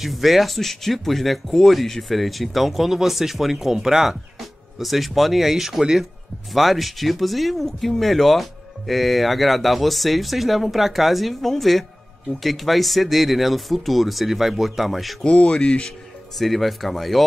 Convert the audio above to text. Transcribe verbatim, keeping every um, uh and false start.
Diversos tipos, né? Cores diferentes. Então, quando vocês forem comprar, vocês podem aí escolher vários tipos e o que melhor é, agradar vocês, vocês levam pra casa e vão ver o que que vai ser dele, né, no futuro. Se ele vai botar mais cores, se ele vai ficar maior.